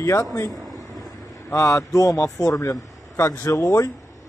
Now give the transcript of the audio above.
Приятный. Дом оформлен как жилой.